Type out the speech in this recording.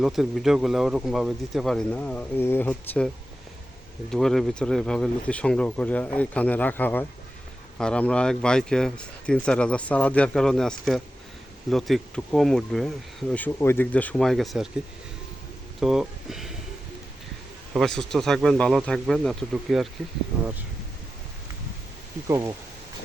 লতির ভিডিওগুলো ওরকমভাবে দিতে পারি না। এ হচ্ছে দুয়ারের ভিতরে এভাবে লতি সংগ্রহ করে এখানে রাখা হয়। আর আমরা এক বাইকে 3-4 হাজার চারা দেওয়ার কারণে আজকে লতি একটু কম উঠবে, ওই দিক দিয়ে সময় গেছে আর কি। তো সবাই সুস্থ থাকবেন, ভালো থাকবেন, এতটুকুই আর কি। আর কি করবো।